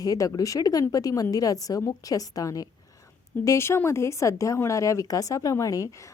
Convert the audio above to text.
दगडूशेठ गणपती मंदिराचं मुख्य स्थान आहे. देशामध्ये सध्या होणाऱ्या विकासाप्रमाणे.